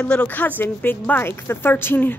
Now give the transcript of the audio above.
Little cousin, Big Mike, the 13.